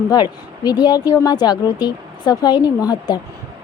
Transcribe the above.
સંભાળ, વિદ્યાર્થીઓમાં જાગૃતિ, સફાઈની મહત્તા.